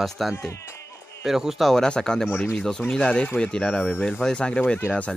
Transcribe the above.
Bastante. Pero justo ahora se acaban de morir mis dos unidades. Voy a tirar a Bebé Elfa de Sangre, voy a tirar a